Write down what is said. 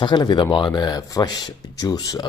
சகலவிதமான fresh juice.